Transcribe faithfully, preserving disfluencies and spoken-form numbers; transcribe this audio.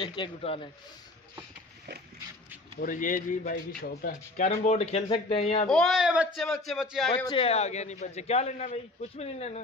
एक एक उठा लें। और ये जी भाई की शॉप है, कैरम बोर्ड खेल सकते हैं यहाँ। ओए बच्चे बच्चे बच्चे आ गए। बच्चे आ गए। नहीं बच्चे, क्या लेना भाई? कुछ भी नहीं लेना।